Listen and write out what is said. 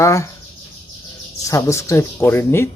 Subscribe করেননি।